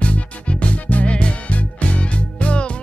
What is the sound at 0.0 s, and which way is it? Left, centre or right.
Music, left.